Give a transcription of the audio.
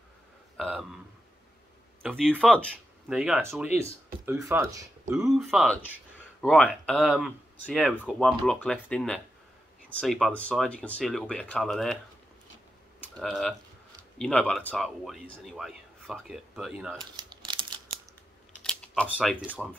Of the Oofudge. There you go, that's all it is. Oofudge. Oofudge. Right, so yeah, we've got one block left in there. You can see by the side, you can see a little bit of colour there. You know by the title what it is anyway. Fuck it. But, you know, I've saved this one.